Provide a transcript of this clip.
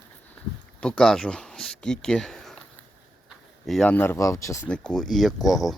Покажу, скільки я нарвав часнику і якого.